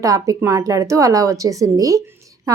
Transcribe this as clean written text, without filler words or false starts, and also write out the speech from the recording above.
Topic మాట్లాడుతూ అలా వచ్చేసింది.